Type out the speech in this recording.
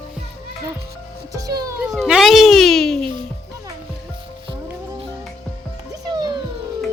Nai.